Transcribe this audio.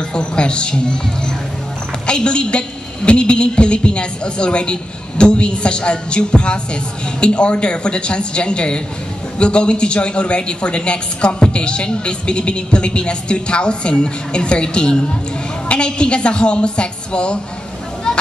Question. I believe that Binibining Pilipinas is already doing such a due process in order for the transgender will going to join already for the next competition, this Binibining Pilipinas 2013. And I think as a homosexual,